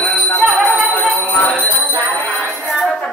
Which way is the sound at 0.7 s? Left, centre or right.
Left.